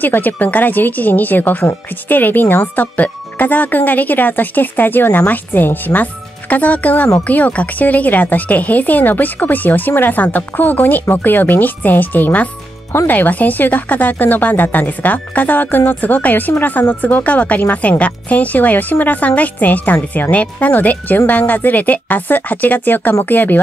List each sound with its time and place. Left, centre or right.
0.0 s a woman's voice: left